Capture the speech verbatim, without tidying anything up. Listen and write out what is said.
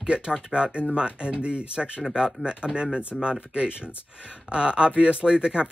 get talked about in the, in the section about amendments and modifications. Uh, obviously, the